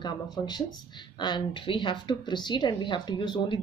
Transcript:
Gamma functions, and we have to proceed and we have to use only